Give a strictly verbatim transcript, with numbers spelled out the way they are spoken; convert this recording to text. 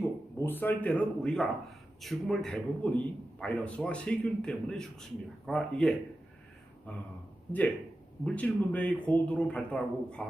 못 살 때는 우리가 죽음을 대부분이 바이러스와 세균 때문에 죽습니다. 그러니까 이게 어 이제 물질 문명이 고도로 발달하고 과학